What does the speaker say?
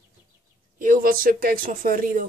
Yo, what's up kijkers van Farido.